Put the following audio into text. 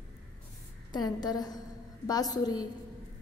त्यानंतर बासुरी.